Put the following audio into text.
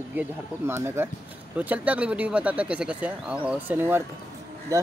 झाड़ को मारने का। तो चलते अगली वीडियो में बताते हैं कैसे कैसे है। और शनिवार 10।